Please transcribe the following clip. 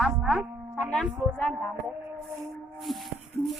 না, সামনে আন, ক্লোজ আন, দাম দেখ।